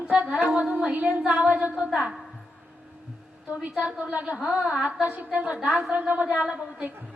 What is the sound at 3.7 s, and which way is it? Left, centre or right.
A woman's voice, right.